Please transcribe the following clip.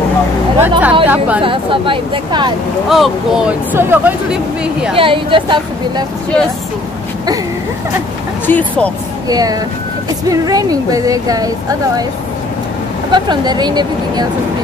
I don't know how you survive the car. Oh God. So you're going to leave me here? Yeah, you just have to be left here. Jesus. Jesus. Yeah. It's been raining by the way, guys. Otherwise, apart from the rain, everything else has been